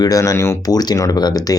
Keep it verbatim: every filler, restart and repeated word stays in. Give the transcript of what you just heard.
ವಿಡಿಯೋನ ನೀವು ಪೂರ್ತಿ ನೋಡಬೇಕಾಗುತ್ತೆ.